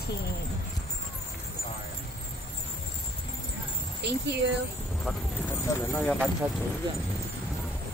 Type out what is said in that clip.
Thank you. Qhov no yog qhov chaw tsev.